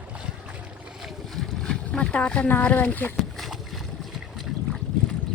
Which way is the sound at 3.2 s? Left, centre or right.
Centre.